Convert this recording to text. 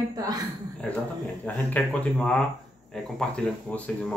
Tá. Exatamente. A gente quer continuar compartilhando com vocês.